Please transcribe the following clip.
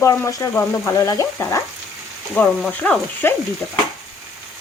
গরম মশলার গন্ধ ভালো লাগে তারা গরম মশলা অবশ্যই দিতে পারে।